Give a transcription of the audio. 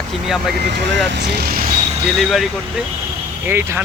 পাখি নিয়ে আমরা কিন্তু চলে যাচ্ছি ডেলিভারি করতে। এই ঠান্ডা।